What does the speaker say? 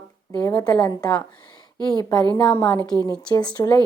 దేవతలంతా ఈ పరిణామానికి నిశ్చేష్టులై.